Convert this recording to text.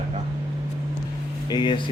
AS.